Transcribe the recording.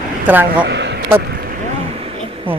กลางเขาตึ๊บ